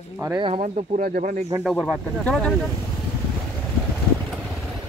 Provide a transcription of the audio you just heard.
अरे हमन तो पूरा जबरन 1 घंटा ऊपर बात कर। चलो, चलो, चलो।